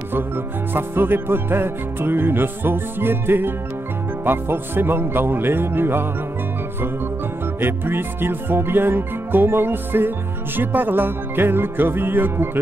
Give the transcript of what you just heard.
Ça ferait peut-être une société, pas forcément dans les nuages. Et puisqu'il faut bien commencer, j'ai par là quelques vieux couplets.